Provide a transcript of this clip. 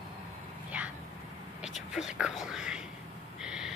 Yeah, it's really cool.